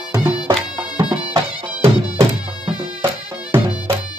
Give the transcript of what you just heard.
(no speech)